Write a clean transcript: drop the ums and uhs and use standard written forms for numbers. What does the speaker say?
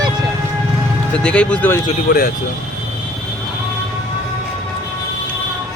তো দেখেই বুঝতে পারছি চটি পরে আছো।